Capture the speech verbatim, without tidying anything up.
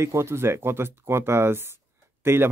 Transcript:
Quantos é, quantas, quantas telhas.